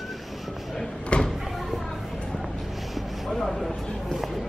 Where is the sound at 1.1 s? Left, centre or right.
Left.